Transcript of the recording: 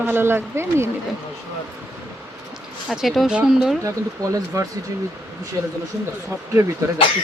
ভালো লাগবে নিয়ে নেবেন। আচ্ছা, এটাও সুন্দর। এটা কিন্তু কলেজ ভার্সিটির বিষয়ের জন্য সুন্দর, সফটের ভিতরে।